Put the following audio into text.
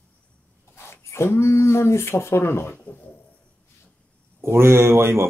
そんなに刺されないかな。俺は今。